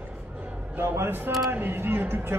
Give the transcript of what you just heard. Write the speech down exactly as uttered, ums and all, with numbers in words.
د افغانستان ایچ ډي یوټیوب.